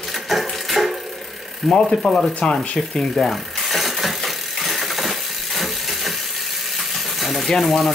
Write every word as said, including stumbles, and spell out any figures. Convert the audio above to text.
Multiple at a time, shifting down. And again, one at